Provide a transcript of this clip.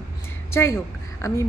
যাই হোক, আমি।